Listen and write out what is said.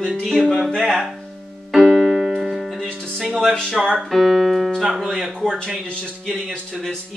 The D above that, and then just a single F sharp. It's not really a chord change, it's just getting us to this E.